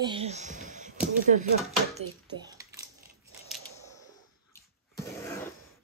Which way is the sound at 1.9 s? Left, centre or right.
Centre.